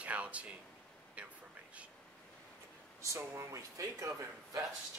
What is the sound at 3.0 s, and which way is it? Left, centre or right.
A man's voice, right.